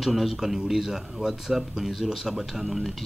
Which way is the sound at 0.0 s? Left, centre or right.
Centre.